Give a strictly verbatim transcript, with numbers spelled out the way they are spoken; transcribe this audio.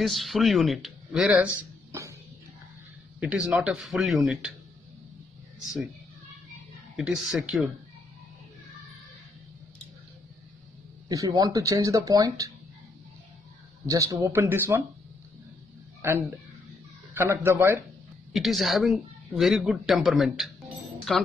Is full unit, whereas it is not a full unit. See, it is secured. If you want to change the point, just open this one and connect the wire. It is having very good temperament. Can't.